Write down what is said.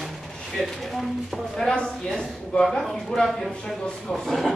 Świetnie. Teraz jest, uwaga, figura pierwszego skosu.